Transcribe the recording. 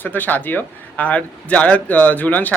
তো সাজিও। আর যারা ঝুলন।